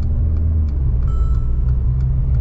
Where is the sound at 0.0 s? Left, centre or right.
Centre.